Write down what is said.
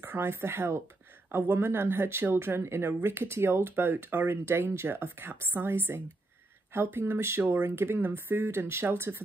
Cry for help. A woman and her children in a rickety old boat are in danger of capsizing. Helping them ashore and giving them food and shelter for